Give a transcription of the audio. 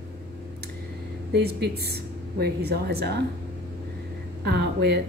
These bits where his eyes are, are where